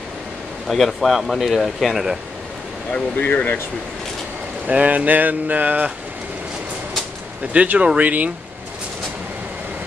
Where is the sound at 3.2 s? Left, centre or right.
Left.